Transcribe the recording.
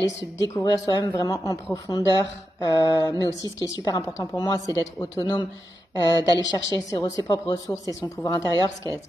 Se découvrir soi-même vraiment en profondeur, mais aussi ce qui est super important pour moi, c'est d'être autonome, d'aller chercher ses propres ressources et son pouvoir intérieur, ce qui est